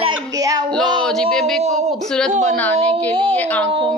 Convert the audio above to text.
लग गया। लो जी, बेबी को खूबसूरत बनाने के लिए आंखों।